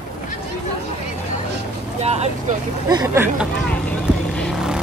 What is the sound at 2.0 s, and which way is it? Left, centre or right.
Vehicle, centre.